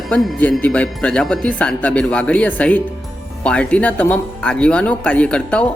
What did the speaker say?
સરપંચ જયંતિભાઈ પ્રજાપતિ, શાંતાબેન વાગડિયા સહિત પાર્ટીના તમામ આગેવાનો, કાર્યકર્તાઓ.